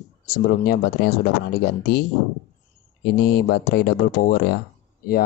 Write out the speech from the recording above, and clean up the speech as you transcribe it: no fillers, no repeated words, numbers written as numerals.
Sebelumnya baterainya sudah pernah diganti. Ini baterai double power ya.